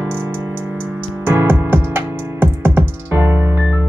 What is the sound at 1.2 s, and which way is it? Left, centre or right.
Music, right.